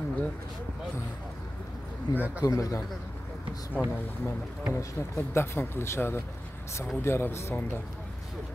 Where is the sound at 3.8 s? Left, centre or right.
Left.